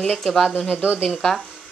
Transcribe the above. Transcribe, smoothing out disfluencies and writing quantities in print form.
के बाद उन्हें 2 दिन का।